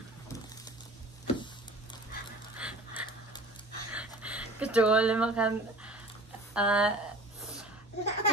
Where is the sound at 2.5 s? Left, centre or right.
Centre.